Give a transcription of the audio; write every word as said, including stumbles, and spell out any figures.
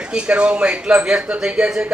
નક્કી કરવામાં એટલા વ્યસ્ત થઈ ગયા છે કે.